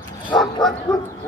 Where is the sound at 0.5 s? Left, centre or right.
Left.